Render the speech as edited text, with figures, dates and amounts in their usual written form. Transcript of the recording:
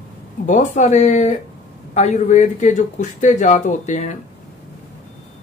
बहुत सारे आयुर्वेद के जो कुश्ते जात होते हैं।